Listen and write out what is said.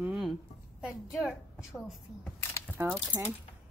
The dirt trophy. Okay.